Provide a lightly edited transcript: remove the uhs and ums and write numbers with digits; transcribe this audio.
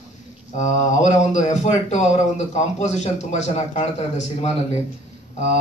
ಅವರ ಒಂದು ಎಫರ್ಟು, ಅವರ ಒಂದು ಕಾಂಪೋಸಿಷನ್ ತುಂಬ ಚೆನ್ನಾಗಿ ಕಾಣ್ತಾ ಇದೆ ಸಿನಿಮಾನಲ್ಲಿ.